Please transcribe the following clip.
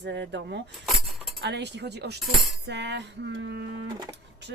domu. Ale jeśli chodzi o sztućce, czy